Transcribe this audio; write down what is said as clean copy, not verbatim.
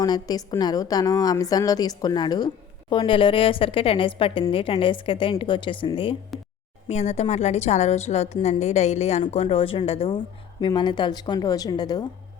Phone అయితే తీసుకున్నారు. తను అమెజాన్లో తీసుకున్నాడు. ఫోన్ డెలివరీ అయ్యేసరికి 10 డేస్ పట్టింది. 10 డేస్కి అయితే ఇంటికి వచ్చేసింది. మీ అందరితో మాట్లాడి చాలా రోజులు అవుతుందండి. డైలీ అనుకోని రోజు ఉండదు, మిమ్మల్ని తలుచుకొని రోజు ఉండదు.